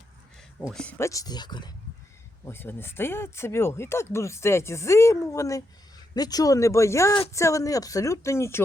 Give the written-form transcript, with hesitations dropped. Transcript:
Ось, бачите, як вони? Ось вони стоять собі. О, і так будуть стояти і зиму вони. Нічого не бояться вони, абсолютно нічого.